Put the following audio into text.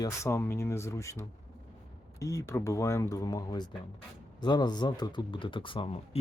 Я сам, мені незручно. І пробиваємо двома гвоздями. Зараз, завтра тут буде так само.